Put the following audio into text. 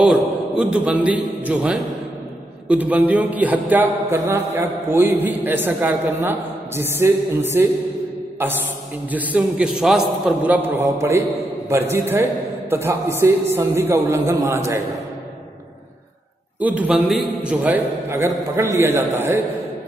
और युद्धबंदी जो हैं, युद्धबंदियों की हत्या करना या कोई भी ऐसा कार्य करना जिससे उनके स्वास्थ्य पर बुरा प्रभाव पड़े, वर्जित है तथा इसे संधि का उल्लंघन माना जाएगा। युद्धबंदी जो है अगर पकड़ लिया जाता है।